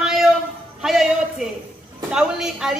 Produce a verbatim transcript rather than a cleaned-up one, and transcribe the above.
Hayo hayo yote Sauli.